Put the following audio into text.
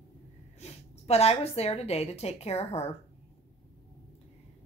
But I was there today to take care of her.